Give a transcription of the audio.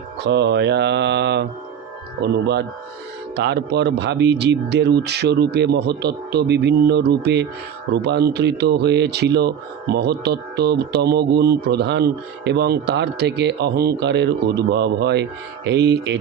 ক্ষয়া। অনুবাদ। তারপর ভাবি জীবদের উৎসরূপে মহতত্ত্ব বিভিন্ন রূপে রূপান্তরিত হয়েছিল। মহতত্ত্ব তমগুণ প্রধান এবং তার থেকে অহংকারের উদ্ভব হয়। এই।